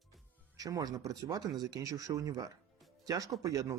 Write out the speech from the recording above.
Чи можна працювати, не закінчивши універ? Тяжко поєднувати.